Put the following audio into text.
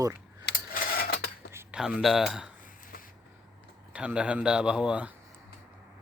ঠান্ডা ঠান্ডা ঠান্ডা আবহাওয়া।